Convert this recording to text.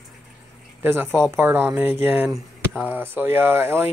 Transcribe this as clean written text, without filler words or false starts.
Doesn't fall apart on me again. So yeah, I only